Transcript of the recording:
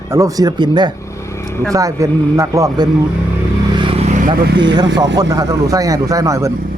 อารมณ์ศิลปินเด้ ลูกชายเป็นนักร้องเป็น นักดนตรีทั้งสองคนนะครับทั้งลูกชายใหญ่ลูกชายน้อยเพิ่น